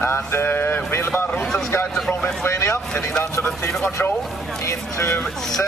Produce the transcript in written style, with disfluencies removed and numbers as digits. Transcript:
And Vilma Rutenskaite from Lithuania heading down to the TV control into